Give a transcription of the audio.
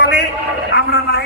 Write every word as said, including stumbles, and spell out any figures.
আমরা।